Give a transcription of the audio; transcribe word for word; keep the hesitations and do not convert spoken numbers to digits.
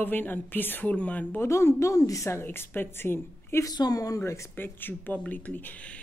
Loving and peaceful man, but don't don't disrespect him. If someone respects you publicly.